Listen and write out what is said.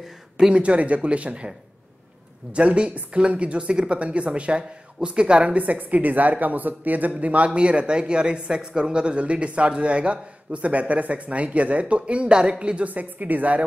Premature ejaculation है, जल्दी स्खलन की जो शीघ्र पतन की समस्या है, उसके कारण भी सेक्स की डिजायर कम हो सकती है। जब दिमाग में ये रहता है कि अरे सेक्स करूंगा तो जल्दी डिस्चार्ज हो जाएगा, तो उससे बेहतर है सेक्स नहीं किया जाए। तो इनडायरेक्टली जो सेक्स की डिजायर है।